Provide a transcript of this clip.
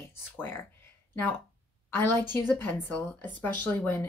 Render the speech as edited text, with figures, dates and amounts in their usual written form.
Square. Now, I like to use a pencil, especially when